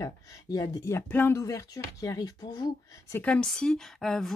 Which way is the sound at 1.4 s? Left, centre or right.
Left.